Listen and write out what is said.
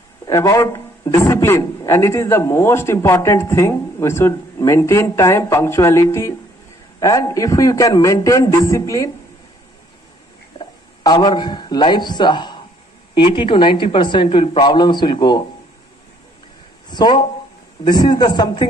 About discipline, and it is the most important thing. We should maintain time, punctuality, and if we can maintain discipline, our lives 80 to 90% problems will go. So this is the something.